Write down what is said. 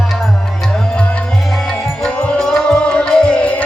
અમને ગુરુદેવ.